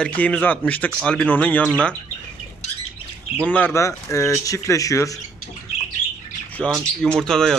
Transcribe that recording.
Erkeğimizi atmıştık albinonun yanına. Bunlar da çiftleşiyor. Şu an yumurtada.